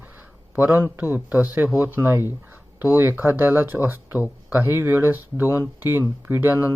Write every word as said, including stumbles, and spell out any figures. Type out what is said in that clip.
परंतु तसे होत नाही. तो एखाद्यालाच असतो. काही वेळेस दोन तीन पिढ्यानंतर.